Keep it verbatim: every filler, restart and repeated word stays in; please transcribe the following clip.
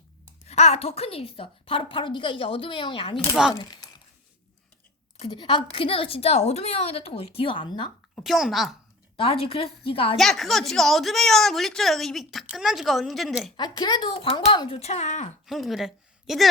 아, 더 큰 일 있어. 바로 바로 네가 이제 어둠의 여왕이 아니게 됐다는. 근데 아 근데 너 진짜 어둠의 여왕이 됐던 거 기억 안 나? 어, 기억나. 나 아직 그래서 네가 아직 야, 그거 지금 어둠의 여왕을 물리쳐. 이미 다 끝난 지가 언젠데. 아, 그래도 광고하면 좋잖아. 응, 그래. 얘들아.